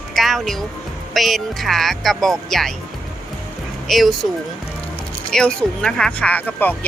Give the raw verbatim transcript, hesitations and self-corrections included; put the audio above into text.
เก้า นิ้ว เป็นขากระบอกใหญ่ เอวสูง เอวสูงนะคะ ขากระบอกใหญ่